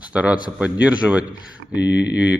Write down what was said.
Стараться поддерживать и,